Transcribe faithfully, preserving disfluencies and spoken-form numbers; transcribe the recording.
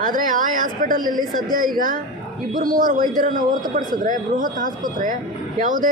ಆದರೆ ಆ ಹಾಸ್ಪಿಟಲಲ್ಲಿ ಸದ್ಯ ಈಗ ಇಬ್ಬರು ಮೂವರು ವೈದ್ಯರನ್ನು ಹೊರತುಪಡಿಸಿದ್ರೆ ಬೃಹತ್ ಆಸ್ಪತ್ರೆ ಯಾವುದೇ.